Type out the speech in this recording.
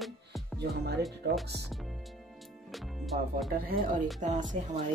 जो हमारे detox water है और एक तरह से हमारे।